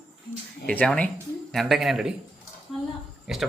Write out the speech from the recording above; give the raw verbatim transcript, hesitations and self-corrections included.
കിച്ചാമണി, ഞണ്ട് എങ്ങനെയുണ്ടടി? ഇഷ്ടം.